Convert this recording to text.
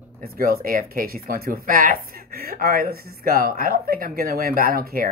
This girl's AFK. She's going too fast. All right, let's just go. I don't think I'm gonna win, but I don't care.